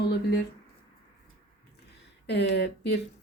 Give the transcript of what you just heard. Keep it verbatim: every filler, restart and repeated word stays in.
Olabilir. Ee, bir.